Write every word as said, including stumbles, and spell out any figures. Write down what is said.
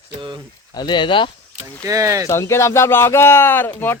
अरे याचा संकेत. संकेत आमचा ब्लॉगर.